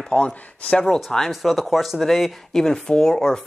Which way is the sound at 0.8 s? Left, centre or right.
Centre.